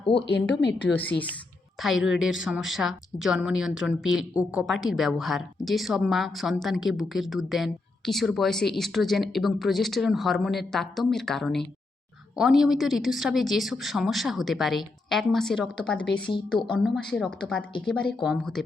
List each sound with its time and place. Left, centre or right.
0.0 s speech: left
0.6 s a woman's voice: left
1.8 s a woman's voice: centre